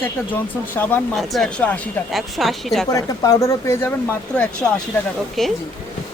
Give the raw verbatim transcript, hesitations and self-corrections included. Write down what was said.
একটা জনসন সাবান মাত্র আচ্ছা। একশো আশি টাকা। একশো আশি টাকা। এরপর একটা পাউডারও পেয়ে যাবেন মাত্র একশো আশি টাকা। ওকে। জি।